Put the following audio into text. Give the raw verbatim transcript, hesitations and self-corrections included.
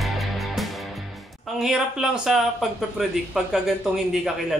Ang hirap lang sa pagpe-predict pagka gantong hindi ka kilala.